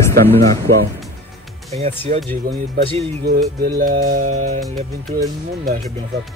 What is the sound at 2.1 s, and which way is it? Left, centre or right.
Music, right.